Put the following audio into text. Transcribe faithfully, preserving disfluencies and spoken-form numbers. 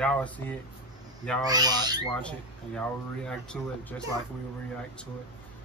Y'all see it, y'all watch, watch it, and y'all will react to it just like we react to it.